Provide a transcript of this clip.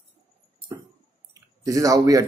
This is how we